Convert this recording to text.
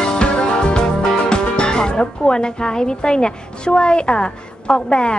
ขอรบกวนนะคะ ให้พี่เต้ยเนี่ยช่วยออกแบบ